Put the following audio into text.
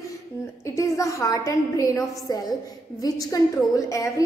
It is the heart and brain of cell which control every